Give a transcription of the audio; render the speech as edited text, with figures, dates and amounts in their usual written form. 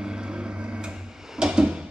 (no speech)